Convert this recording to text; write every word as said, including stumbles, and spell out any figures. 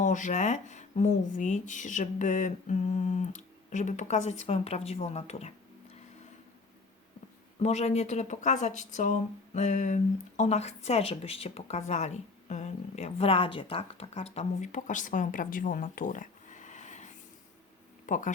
Może mówić, żeby, żeby pokazać swoją prawdziwą naturę. Może nie tyle pokazać, co ona chce, żebyście pokazali w radzie, tak? Ta karta mówi, pokaż swoją prawdziwą naturę. Pokaż.